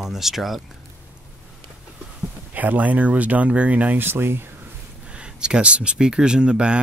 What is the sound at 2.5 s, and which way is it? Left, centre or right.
Speech, right.